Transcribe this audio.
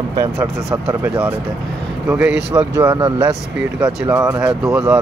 65 से 70 पे जा रहे थे, क्योंकि इस वक्त जो है ना लेस स्पीड का चलान है 2000।